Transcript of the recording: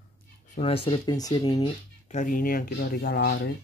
Sono essere pensierini carini anche da regalare.